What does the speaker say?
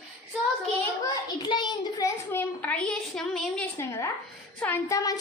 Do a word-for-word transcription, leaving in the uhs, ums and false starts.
So cake ఇట్లా అయింది friends. మేము ట్రై చేసినాం, మేము చేసినాం కదా. సో అంత మంచి.